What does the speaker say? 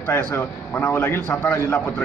आहे असं म्हणावं लागेल. सातारा जिल्हा पत्रकार.